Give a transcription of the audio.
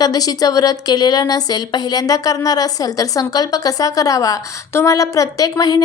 एकादशीचं व्रत केलेलं नसेल, पहिल्यांदा करणार असाल तर संकल्प कसा करावा? तुम्हाला प्रत्येक महिन्यात.